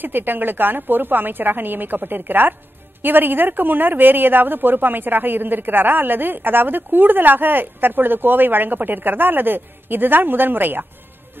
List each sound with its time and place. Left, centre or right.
0.0 s speech: right